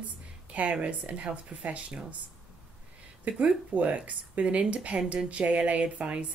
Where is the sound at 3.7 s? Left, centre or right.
Right.